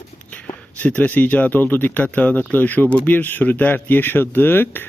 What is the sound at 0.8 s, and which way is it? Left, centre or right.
Speech, left.